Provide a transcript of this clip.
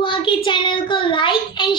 के चैनल को like and.